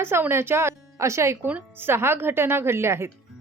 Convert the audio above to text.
चावण्याच्या अशा एकूण 6 घटना घडल्या आहेत.